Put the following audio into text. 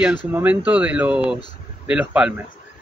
En su momento de los Palmers.